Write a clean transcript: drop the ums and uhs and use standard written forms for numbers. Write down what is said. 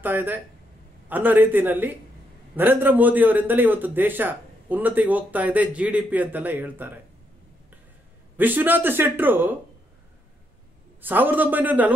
ಇದೆ ಅನ್ನೋ ರೀತಿಯಲ್ಲಿ ನರೇಂದ್ರ ಮೋದಿ ಅವರಿಂದಲೇ ಇವತ್ತು ದೇಶ ಉನ್ನತಿಗೆ ಹೋಗ್ತಾ ಇದೆ, GDP ಅಂತೆಲ್ಲ ಹೇಳ್ತಾರೆ. ವಿಶ್ವನಾಥ ಶೆಟ್ರು 1940.